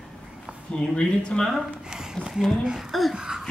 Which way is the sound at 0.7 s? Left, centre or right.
Centre.